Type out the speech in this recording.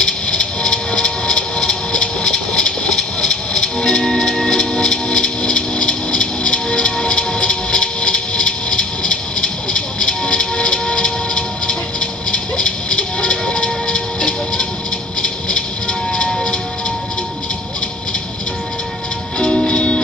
(no speech)